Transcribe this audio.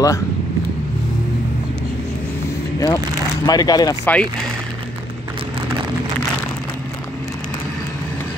Yep, might have got in a fight.